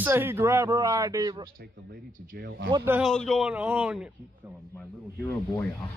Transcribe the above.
Say he grab her ID, bro. Take the lady to jail. What the hell's going on? Keep filmed my little hero boy.